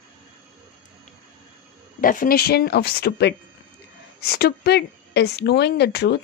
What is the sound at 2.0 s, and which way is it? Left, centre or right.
Speech, left.